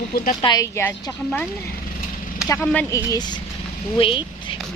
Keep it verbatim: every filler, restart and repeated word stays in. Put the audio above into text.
Pupunta tayo dyan. Tsaka man, tsaka man is wait.